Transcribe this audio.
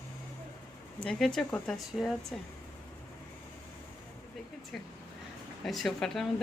দেখেছো কোথায় শুয়ে আছে? দেখেছো ওই সোফাটার মধ্যে?